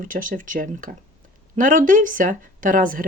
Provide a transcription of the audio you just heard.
Шевченка. Народився Тарас.